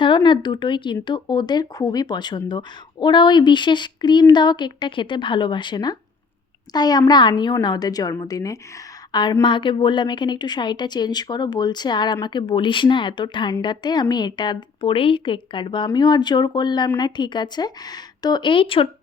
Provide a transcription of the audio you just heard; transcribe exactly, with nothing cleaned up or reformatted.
আর দুটোই কিন্তু ওদের খুবই পছন্দ। ওরা ওই বিশেষ ক্রিম দেওয়া কেকটা খেতে ভালোবাসে না, তাই আমরা আনিও না ওদের জন্মদিনে। আর মাকে বললাম এখানে একটু শাড়িটা চেঞ্জ করো, বলছে আর আমাকে বলিস না, এত ঠান্ডাতে আমি এটা পরেই কেক কাটবো। আমিও আর জোর করলাম না, ঠিক আছে। তো এই ছোট্ট।